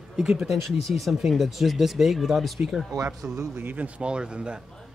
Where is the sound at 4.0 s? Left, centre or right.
Right.